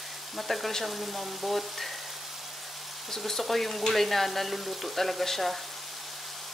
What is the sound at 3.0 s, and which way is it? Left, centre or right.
Frying, centre.